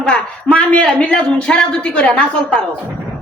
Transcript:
মা মেয়েরা মিল্লা ঝুন সেরা জুতি করে না চলতারস।